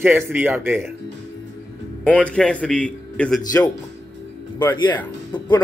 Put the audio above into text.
Cassidy out there. Orange Cassidy is a joke. But yeah, put